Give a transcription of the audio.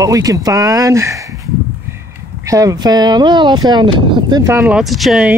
What we can find. Haven't found, well, I've been finding lots of chain.